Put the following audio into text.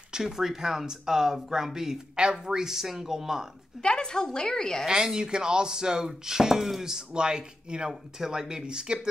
2 free pounds of ground beef every single month. That is hilarious. And you can also choose, like, you know, to like maybe skip